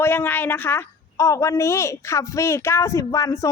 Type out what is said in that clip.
ยังไงนะคะ ออกวันนี้ขับฟรี 90 วันส่ง